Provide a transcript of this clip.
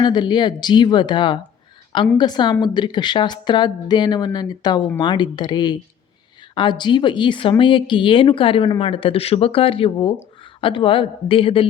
ಕ್ಷಣದಲ್ಲಿ ಆ ಜೀವದ ಅಂಗಸಾಮುದ್ರಿಕ ಶಾಸ್ತ್ರಾಧ್ಯಯನವನ್ನು ತಾವು ಮಾಡಿದ್ದರೆ ಆ ಜೀವ ಈ ಸಮಯಕ್ಕೆ ಏನು ಕಾರ್ಯವನ್ನು ಮಾಡುತ್ತೆ, ಅದು ಶುಭ ಕಾರ್ಯವೋ ಅಥವಾ ದೇಹದಲ್ಲಿ.